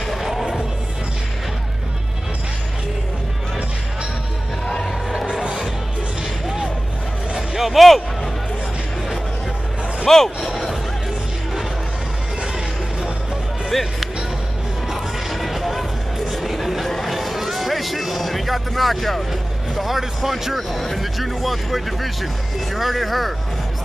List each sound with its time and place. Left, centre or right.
0.2 s music: centre
6.4 s vehicle: centre
7.3 s a sound: centre
10.0 s speech: centre
12.4 s a sound: right
13.7 s music: centre
15.3 s music: centre
16.8 s chatter: centre
17.1 s music: centre
20.2 s speech: centre